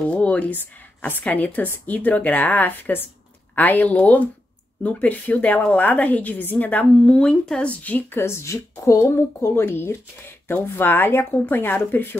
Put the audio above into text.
As canetas hidrográficas. A Elô, no perfil dela lá da Rede Vizinha, dá muitas dicas de como colorir. Então, vale acompanhar o perfil.